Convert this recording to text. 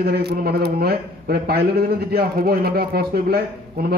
যেনেকৈ কোনো মানুহে যাব নোৱাৰে, গতিকে পাইলট এজনে যেতিয়া হ'ব ইমান টকা খৰচ কৰি পেলাই কোনোবা।